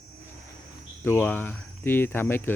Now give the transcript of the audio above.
ตัวที่ทำให้เกิด